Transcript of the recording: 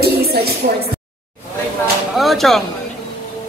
Such sports. Oh, Chong.